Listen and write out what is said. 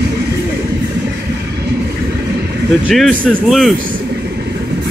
The juice is loose.